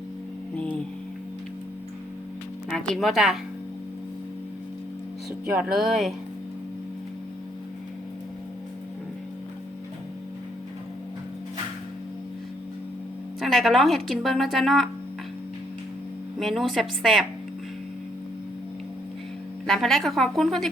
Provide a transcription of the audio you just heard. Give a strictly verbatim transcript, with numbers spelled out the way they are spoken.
นี่ น่ากินบ่จ้ะ สุดยอดเลย จังใดก็ลองเฮ็ดกินเบิ่งเนาะจ้ะเนาะ เมนูแซ่บๆ หลานพะแลก็ขอบคุณคนที่